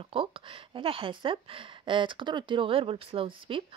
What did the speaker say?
البرقوق على حسب. تقدروا ديروا غير بالبصله والزبيب.